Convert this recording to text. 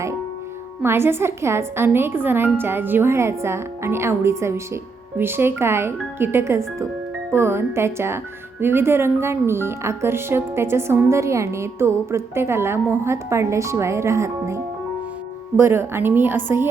माझ्यासारख्याच अनेक जणांच्या जिव्हाळ्याचा आणि आवडीचा विषय. विषय काय, कीटकच तो, पण त्याच्या विविध रंगांनी आकर्षक, त्याच्या सौंदर्याने तो प्रत्येकाला मोहात पाडल्याशिवाय राहत नाही. बरं, आणि मी असंही.